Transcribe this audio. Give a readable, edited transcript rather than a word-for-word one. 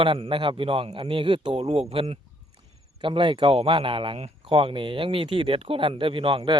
นั้นนะครับพี่น้อง อันนี้คือโตลูกเพิ่น กำไรเก่ามาหน้าหลังคอกนี่ยังมีที่เด็ดกว่านั้นเด้อพี่น้องเด้อ